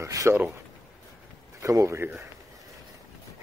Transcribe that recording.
Shuttle to come over here.